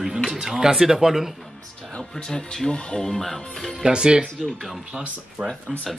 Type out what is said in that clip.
You can see the volume. To help protect your whole mouth. You can see. Gum Plus breath and sensitive.